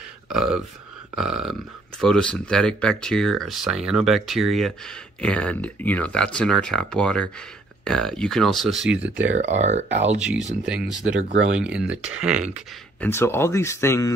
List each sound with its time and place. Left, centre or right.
0.3 s speech: centre
9.3 s speech: right
10.2 s speech: centre
13.0 s speech: centre